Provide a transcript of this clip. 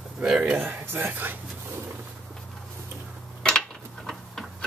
There, yeah, exactly.